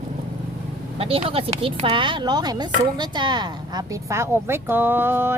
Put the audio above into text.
บัดนี้เฮาก็สิปิดฝารอให้มันสุกนะจ้า ปิดฝาอบไว้ก่อ